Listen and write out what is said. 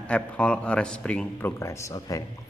Apple Respring Progress។ OK។